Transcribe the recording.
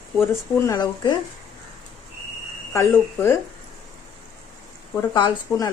ஒரு ஸ்பூன் அளவுக்கு கல் உப்பு, ஒரு 1/4 ஸ்பூன்.